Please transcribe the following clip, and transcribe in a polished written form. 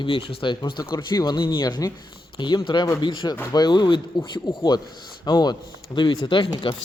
Більше стоять. Просто корчі, вони ніжні, їм треба більше дбайливий уход. От. Дивіться, техніка.